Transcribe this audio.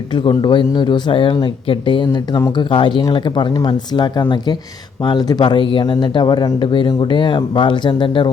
വീട്ടിൽ കൊണ്ടുപോയി ഇന്നൊരു ദിവസം അയാൾ നിൽക്കട്ടെ, എന്നിട്ട് നമുക്ക് കാര്യങ്ങളൊക്കെ പറഞ്ഞ് മനസ്സിലാക്കാമെന്നൊക്കെ മാലതി പറയുകയാണ്. എന്നിട്ട് അവർ രണ്ടുപേരും കൂടി ബാലചന്ദ്രന്റെ.